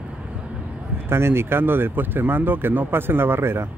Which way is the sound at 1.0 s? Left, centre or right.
Right.